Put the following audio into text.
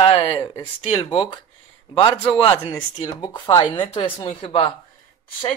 Steelbook. Bardzo ładny steelbook, fajny. To jest mój chyba trzeci.